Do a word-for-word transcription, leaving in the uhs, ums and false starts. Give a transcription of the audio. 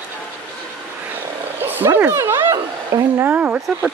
What is... I know. What's up with